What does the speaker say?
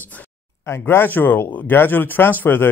And gradually transfer their